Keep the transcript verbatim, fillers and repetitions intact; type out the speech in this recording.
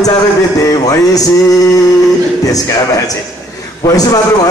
चार बेते भैँसी त्यसका बाजे भैँसी मात्र।